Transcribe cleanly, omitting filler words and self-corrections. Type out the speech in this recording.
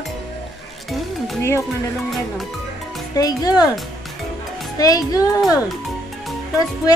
Lihok ng dalunggan, oh. Stay good. Stay good. Tapos.